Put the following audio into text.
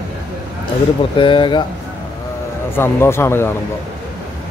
അതൊരു പ്രത്യേക സന്തോഷമാണ് കാണുമ്പോൾ.